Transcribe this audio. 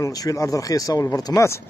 شوية الأرض رخيصة والبرطمات.